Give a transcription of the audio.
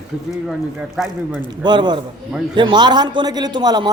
खिचडी बनवतात, काय बी बनवतात. बरं बरं बरं हे मारहाण कोणी केली तुम्हाला?